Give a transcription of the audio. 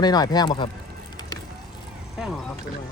หน่อยๆแพงป่ะครับ แพงเหรอครับ